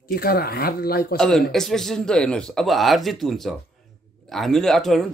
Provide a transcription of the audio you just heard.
के कारण हारलाई? अब एक्सपेक्टेसन त हेर्नुहोस्, अब हार जित हुन्छ। हामीले 18।